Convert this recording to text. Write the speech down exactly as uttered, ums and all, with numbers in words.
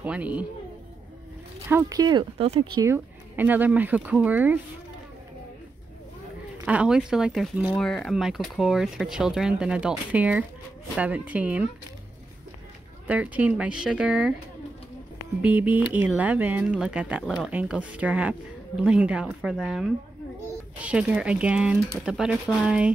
twenty. How cute. Those are cute. Another Michael Kors. I always feel like there's more Michael Kors for children than adults here. seventeen. thirteen by Sugar. B B eleven. Look at that little ankle strap blinged out for them. Sugar again with the butterfly.